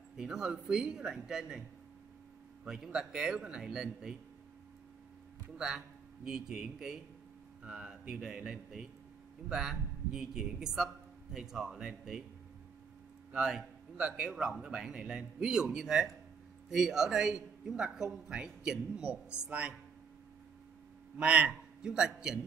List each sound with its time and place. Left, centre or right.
0.2 s a man's voice: centre
2.6 s a man's voice: centre
5.6 s a man's voice: centre
13.3 s a man's voice: centre
21.2 s a man's voice: centre